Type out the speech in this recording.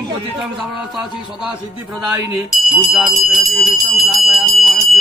সদা সিদ্ধি প্রদায়িনী দুর্গা রূপেণ দেবী স্থাপয়ামি।